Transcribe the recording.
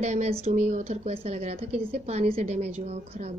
Damage to me, author को ऐसा लग रहा था कि जैसे पानी से डैमेज हुआ हो, ख़राब।